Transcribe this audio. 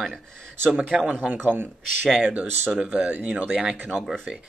So Macau and Hong Kong share those sort of, the iconography.